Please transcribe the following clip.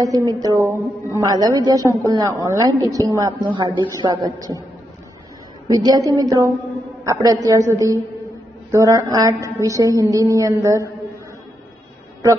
વિદ્યાર્થી મિત્રો, માધવ વિદ્યા સંકુલના ઓનલાઈન ટીચિંગમાં આપનું હાર્દિક સ્વાગત છે. વિદ્યાર્થી મિત્રો, આપણે અત્યાર સુધી ધોરણ 8 વિષય હિન્દીની અંદર.